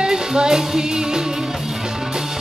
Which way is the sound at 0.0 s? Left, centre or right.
Right.